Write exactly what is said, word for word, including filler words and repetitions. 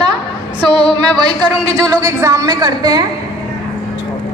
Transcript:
सो, मैं वही करूँगी जो लोग एग्ज़ाम में करते हैं।